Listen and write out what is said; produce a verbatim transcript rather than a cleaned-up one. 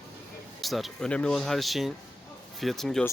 Arkadaşlar, önemli olan her şeyin fiyatını göstermek.